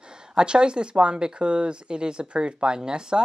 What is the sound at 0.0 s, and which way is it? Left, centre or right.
Speech, right.